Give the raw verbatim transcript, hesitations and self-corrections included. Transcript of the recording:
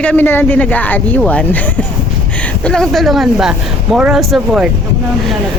Kami na lang din nag-aaliwan. Tulong-tulungan ba? Moral support. Ako na lang nilalagay.